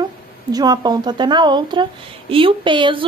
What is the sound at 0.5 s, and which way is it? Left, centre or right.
A woman's voice, centre.